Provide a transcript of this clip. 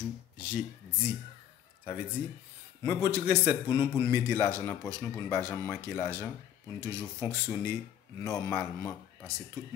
Jou jedi. Sa vle di, mwen pote resèt pou nou, pou nou mete lajan nan pòch nou, pou nou pa janm manke lajan, pou nou toujou fonksyone nòmalman. Paske tout.